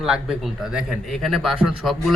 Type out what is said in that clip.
লাগবে কোনটা। দেখেন এখানে বাসন সবগুলো।